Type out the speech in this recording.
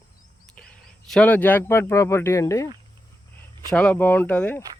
చాలా jackpot property అండి, చాలా బాగుంటుంది.